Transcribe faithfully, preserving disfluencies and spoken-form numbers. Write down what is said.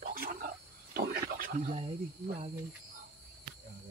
Box on करो, दो minute box on. आ गए।